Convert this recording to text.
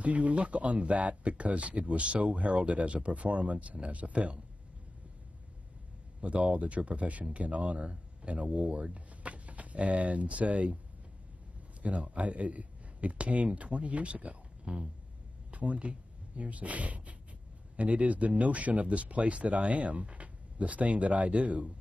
Do you look on that because it was so heralded as a performance and as a film, with all that your profession can honor and award, and say, you know, it came 20 years ago. 20 years ago. And it is the notion of this place that I am, this thing that I do,